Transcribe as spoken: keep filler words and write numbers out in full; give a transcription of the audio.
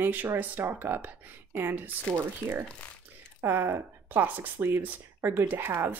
Make sure I stock up and store here. Uh, plastic sleeves are good to have.